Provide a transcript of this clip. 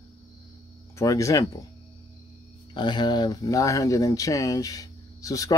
For example, I have 900 and change subscribers.